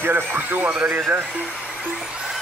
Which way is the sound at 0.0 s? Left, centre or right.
Right.